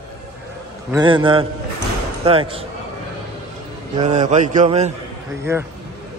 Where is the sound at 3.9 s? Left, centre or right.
Right.